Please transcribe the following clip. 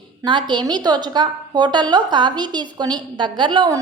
నాకేమీ తోచక హోటల్లో కాఫీ తీసుకుని దగ్గర్లో.